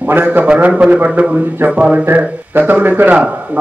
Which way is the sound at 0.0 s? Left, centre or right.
Right.